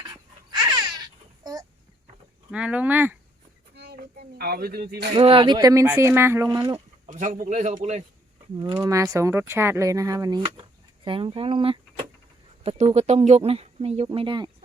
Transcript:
มาลงมา ให้วิตามิน เอาวิตามินซีมา เอาวิตามินซีมาลงมาลูก เอาไปสองกระปุกเลยสองกระปุกเลย โอ้มาสองรสชาติเลยนะคะ วันนี้ ใส่รองเท้าลงมา ประตูก็ต้องยกนะ ไม่ยกไม่ได้